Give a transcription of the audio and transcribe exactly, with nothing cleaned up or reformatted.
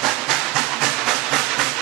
(no speech)